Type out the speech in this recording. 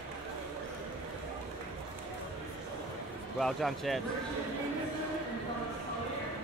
Well done, Chad.